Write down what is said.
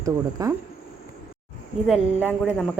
കൊടുക്കാം. ഇതെല്ലാം കൂടി നമുക്ക്